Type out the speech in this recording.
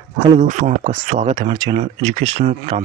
Hello दोस्तों, आपका स्वागत है हमारे चैनल एजुकेशनल।